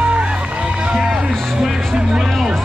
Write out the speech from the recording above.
Gathers, sweats, and Wells.